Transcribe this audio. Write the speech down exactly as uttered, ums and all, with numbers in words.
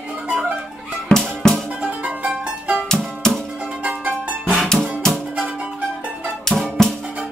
(no speech)